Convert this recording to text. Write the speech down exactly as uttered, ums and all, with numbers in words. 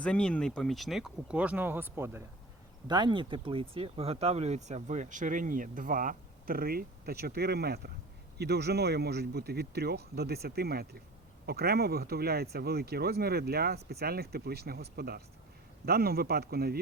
Замінний помічник у кожного господаря. Дані теплиці виготовлюються в ширині два, три та чотири метра і довжиною можуть бути від трьох до десяти метрів. Окремо виготовляються великі розміри для спеціальних тепличних господарств. В даному випадку на